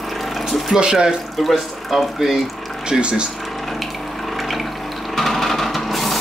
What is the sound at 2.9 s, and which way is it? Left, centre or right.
Speech, right.